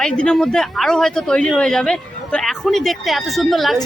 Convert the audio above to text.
কয়েকদিনের মধ্যে আরও হয়তো তৈরি হয়ে যাবে। তো এখনই দেখতে এত সুন্দর লাগছে।